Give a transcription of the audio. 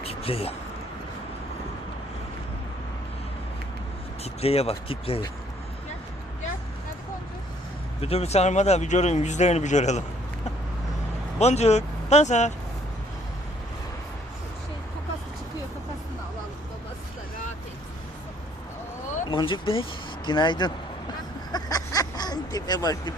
Tipleye. Tipleye bak tipleye. Gel gel hadi Boncuk. Bir dur bir sarma da bir göreyim, yüzlerini bir görelim. Boncuk, dansar. Şu şey tokası çıkıyor, tokasını alalım, babası da rahat etsin. Hop. Boncuk Bey, günaydın. Tipe bak tipe.